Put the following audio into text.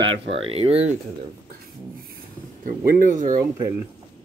Bad for our neighbors because their windows are open.